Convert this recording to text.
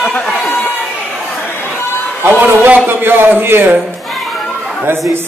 I want to welcome y'all here as he